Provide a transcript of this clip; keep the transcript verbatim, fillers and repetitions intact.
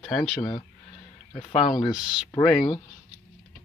Tensioner. I found this spring.